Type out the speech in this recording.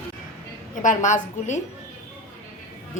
এবার মাছগুলি।